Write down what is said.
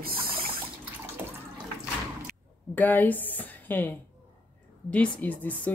Guys, this is the.